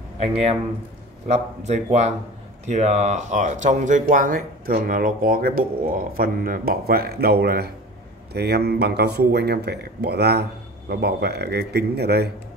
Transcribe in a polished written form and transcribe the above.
Anh em lắp dây quang thì ở trong dây quang ấy thường là nó có cái bộ phần bảo vệ đầu này, thì anh em bằng cao su anh em phải bỏ ra, nó bảo vệ cái kính ở đây.